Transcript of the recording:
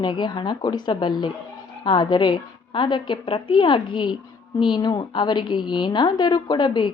ನಿನಗೆ ಹಣ ಕೊಡಿಸಬಲ್ಲೆ. ಆದರೆ ಅದಕ್ಕೆ ಪ್ರತಿಯಾಗಿ ನೀನು ಅವರಿಗೆ ಏನಾದರೂ ಕೊಡಬೇಕು.